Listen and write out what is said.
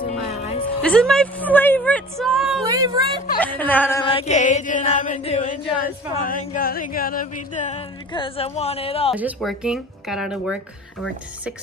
My eyes. This is my favorite song. Favorite? And out of my cage and I've been doing just fine. Gonna be done because I want it all. I was just working, got out of work. I worked 6